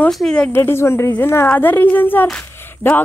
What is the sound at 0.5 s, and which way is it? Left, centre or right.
Speech, left.